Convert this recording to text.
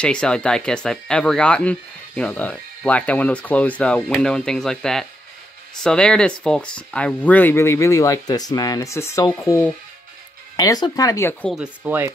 Chase Elliott diecast I've ever gotten. You know, the blacked out windows, closed window and things like that. So there it is, folks. I really, really, really like this, man. This is so cool. And this would kind of be a cool display.